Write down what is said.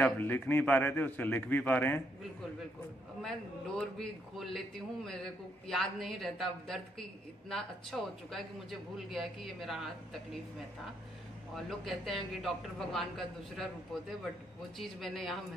आप लिख नहीं पा रहे थे, उससे लिख भी पा रहे हैं। बिल्कुल बिल्कुल, मैं डोर भी खोल लेती हूँ, मेरे को याद नहीं रहता। अब दर्द की इतना अच्छा हो चुका है कि मुझे भूल गया कि ये मेरा हाथ तकलीफ में था। और लोग कहते हैं कि डॉक्टर भगवान का दूसरा रूप होते हैं, बट वो चीज़ मैंने यहाँ।